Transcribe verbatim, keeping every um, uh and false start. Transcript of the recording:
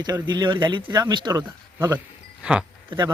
त्याच्यावर डिलिव्हरी झाली, तिचा मिस्टर होता भगत. हां. तर त्या.